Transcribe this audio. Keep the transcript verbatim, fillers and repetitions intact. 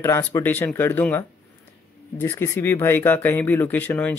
Transportation कर दूंगा। जिस किसी भी भाई का कहीं भी लोकेशन हो।